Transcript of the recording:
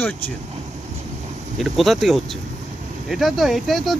হচ্ছে। এটা কোথা থেকে হচ্ছে? এটাই তো।